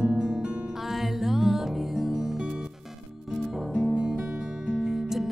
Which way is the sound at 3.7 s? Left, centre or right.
Right.